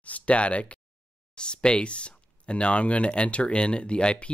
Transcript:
static space, and now I'm going to enter in the IP